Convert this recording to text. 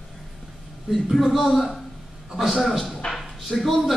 Quindi prima cosa, abbassare la spot. Seconda